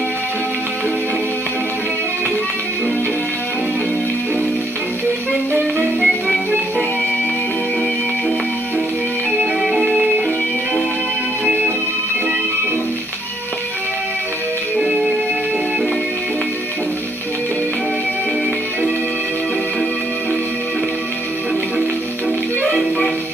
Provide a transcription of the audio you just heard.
(no speech)